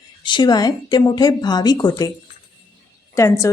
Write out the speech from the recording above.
शिवाय ते मोठे भाविक होते. त्यांचं.